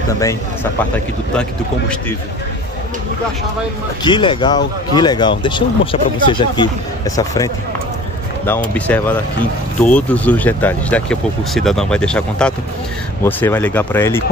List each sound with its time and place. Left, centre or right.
4.0 s speech: centre